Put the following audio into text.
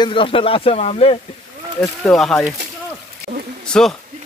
Change गर्न लाग्छौँ हामीले। यस्तो आयो। सो।